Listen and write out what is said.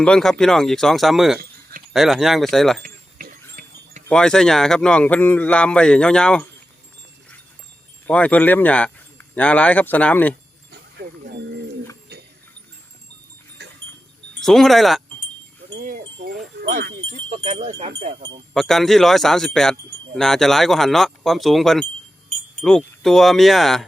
เบิ่งครับพี่น้องอีก2-3มื้อไสล่ะย่างไปไสล่ะ ปล่อยใส่หญ้าครับน้องเพิ่นลามไว้ยาวๆปล่อยเพิ่นเลี้ยมหญ้าหญ้าหลายครับสนามนี่ สูงเท่าใดล่ะ ตัวนี้สูง140ประกัน138ครับผม ประกันที่138น่าจะหลายกว่าหันเนาะความสูงเพิ่น ลูกตัวเมีย